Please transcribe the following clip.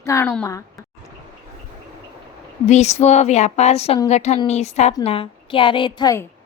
91માં. વિશ્વ વ્યાપાર સંગઠનની સ્થાપના ક્યારે થઈ?